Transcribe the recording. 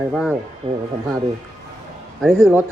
บ้างนี่เดี๋ยวผมพาดู อันนี้คือรถ